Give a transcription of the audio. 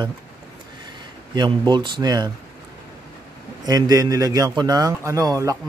Yung bolts na yan. And then nilagyan ko ng lock.